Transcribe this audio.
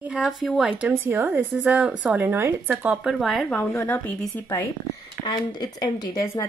We have few items here. This is a solenoid. It's a copper wire wound on a PVC pipe and it's empty. There's nothing.